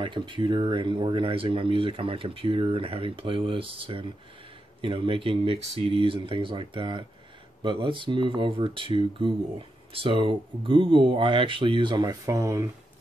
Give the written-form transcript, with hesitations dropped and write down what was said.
My computer and organizing my music on my computer and having playlists and, you know, making mix CDs and things like that. But let's move over to Google. So Google I actually use on my phone.